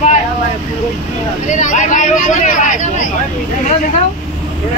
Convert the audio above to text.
अरे राजा भाई, राजा भाई।